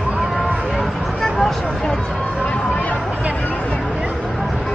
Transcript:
C'est tout à gauche en fait.